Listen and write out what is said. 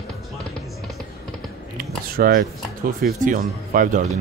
Let's try 250 on 5 dart.